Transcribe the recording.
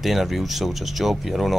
Doing a real soldier's job, your own.